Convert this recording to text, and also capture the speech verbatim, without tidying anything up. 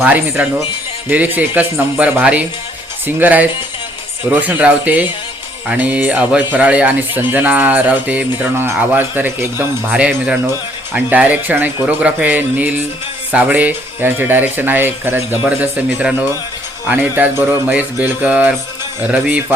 भारी मित्रांनो. लिरिक्स एकच नंबर भारी. सिंगर आहेत रोशन रावते आणि अभय फराळे आणि संजना रावते. मित्रांनो, आवाज तर एक एकदम भारी आहे मित्रांनो. आणि डायरेक्शन आहे, कोरिओग्राफी आहे नील साबळे यांचे डायरेक्शन आहे, खरंच जबरदस्त मित्रांनो. आणि त्याचबरोबर महेश बेलकर, रवी.